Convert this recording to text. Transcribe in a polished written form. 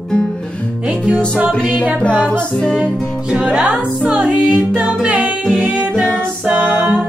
Em que o sol brilha pra você chorar, sorrir também e dançar.